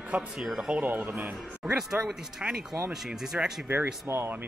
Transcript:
Cups here to hold all of them in. We're gonna start with these tiny claw machines. These are actually very small.